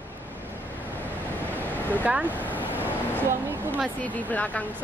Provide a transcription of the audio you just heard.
Tuh kan, suamiku masih di belakang.